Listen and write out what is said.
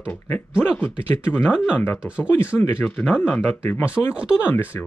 と。ね。部落って結局何なんだと。そこに住んでる人って何なんだっていう、まあそういうことなんですよ。